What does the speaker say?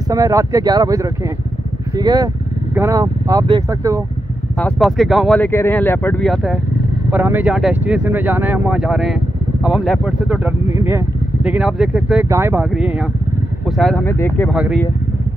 समय रात के 11 बज रखे हैं, ठीक है। घना आप देख सकते हो, आसपास के गांव वाले कह रहे हैं लेपर्ड भी आता है, पर हमें जहाँ डेस्टिनेशन में जाना है हम वहाँ जा रहे हैं। अब हम लेपर्ड से तो डर नहीं है, लेकिन आप देख सकते हो एक गाय भाग रही है यहाँ, वो शायद हमें देख के भाग रही है।